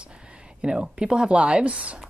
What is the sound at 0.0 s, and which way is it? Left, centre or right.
Speech, right.